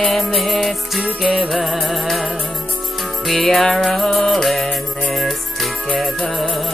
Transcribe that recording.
In this together. We are all in this together.